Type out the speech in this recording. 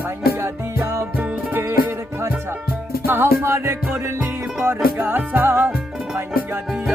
ভাঙ্গা দিয়া বুকের খাঁচা আমারে করলি পরগাছা, ভাঙ্গা দিয়া।